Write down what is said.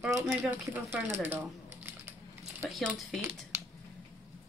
Or maybe I'll keep them for another doll. But heeled feet.